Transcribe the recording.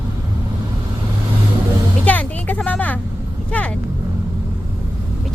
Pichan, tingin ka sa mama. Pichan.